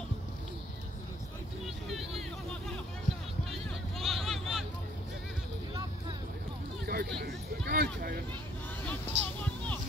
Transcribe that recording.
Go, Caleb. Go, Caleb.